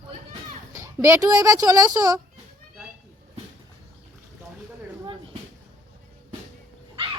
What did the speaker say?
বেটু এবার চলে এসো।